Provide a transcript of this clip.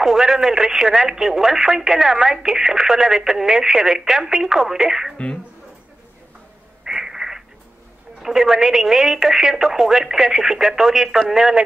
Jugaron el regional, que igual fue en Calama, que se usó la dependencia del Camping Condes. De manera inédita, ¿cierto? Jugar clasificatorio y torneo en el